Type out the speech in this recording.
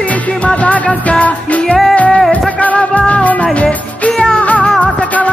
Madagascar, ie, sakalava ona ye, ia, sakalava.